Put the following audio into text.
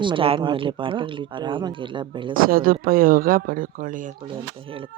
Stand ಮೇಲೆ ಪಾಟ್ಗಳಿಟ್ಟು ಆರಾಮಾಗೆಲ್ಲ ಬೆಳೆಸ ಸದುಪಯೋಗ ಪಡ್ಕೊಳ್ಳಿ ಅಂತ ಹೇಳಿ.